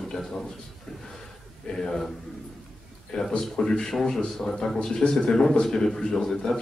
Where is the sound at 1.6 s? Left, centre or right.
Centre.